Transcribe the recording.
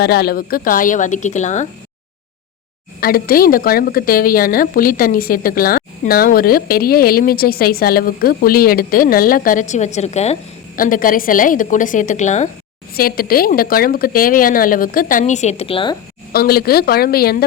வர அளவுக்கு காயை வதக்கிக்கலாம். அடுத்து இந்த குழம்புக்கு தேவையான புளி தண்ணி சேர்த்துக்கலாம். நான் ஒரு பெரிய எலுமிச்சை சைஸ் அளவுக்கு புளி எடுத்து நல்லா கரைச்சி வச்சுருக்கேன். அந்த கரைசலை இது கூட சேர்த்துக்கலாம். சேர்த்துட்டு இந்த குழம்புக்கு தேவையான அளவுக்கு தண்ணி சேர்த்துக்கலாம். உங்களுக்கு குழம்பு எந்த